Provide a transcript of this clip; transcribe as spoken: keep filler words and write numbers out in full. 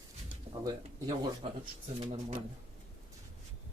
Але я вважаю, що це ненормально.